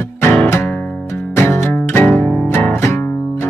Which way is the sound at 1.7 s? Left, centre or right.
Left.